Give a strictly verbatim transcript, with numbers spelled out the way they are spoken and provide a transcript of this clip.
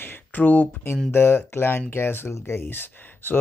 troop in the clan castle, guys. So.